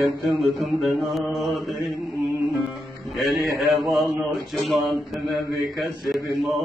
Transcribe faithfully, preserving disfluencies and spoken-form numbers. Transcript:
Tüm tüm denadim. Geli heval no çiman tüme ve kesebi.